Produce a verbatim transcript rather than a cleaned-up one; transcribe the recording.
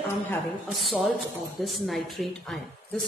I'm having a salt of this nitrate ion. This